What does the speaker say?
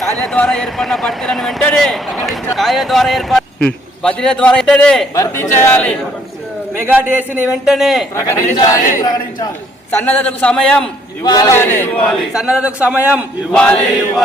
ఖాళీ ద్వారా ఏర్పడిన భర్తీలను వెంటనే, ఖాళీ ద్వారా ఏర్పడిన బదిలీ ద్వారా వెంటనే భర్తీ చేయాలి. మెగా డిఎస్సిని వెంటనే ప్రకటించాలి. సన్నద్ధతకు సమయం ఇవ్వాలి. సన్నద్ధతకు సమయం ఇవ్వాలి.